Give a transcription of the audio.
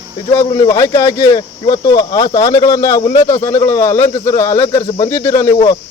ನಿಜವಾಗ್ಲೂ ನೀವು ಆಯ್ಕೆ ಆಗಿ ಇವತ್ತು ಆ ಸ್ಥಾನಗಳನ್ನು, ಉನ್ನತ ಸ್ಥಾನಗಳನ್ನು ಅಲಂಕರಿಸಿ ಬಂದಿದ್ದೀರಾ ನೀವು.